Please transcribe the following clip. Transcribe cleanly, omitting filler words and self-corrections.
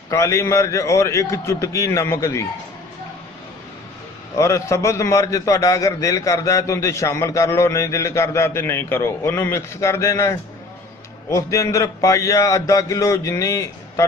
کالی مرچ اور اک چٹکی نمک دی۔ اور سبز مرچ تہاڈا اگر دل کردا ہے تاں اوہدے شامل کر لو، نہیں دل کردا تے نہیں کرو۔ اوہنوں مکس کر دینا ہے۔ اس دے اندر پائیا، ادھا کلو جنی۔